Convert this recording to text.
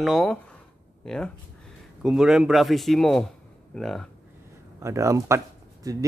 Ya. Kemudian Bravissimo. Nah, ada 4.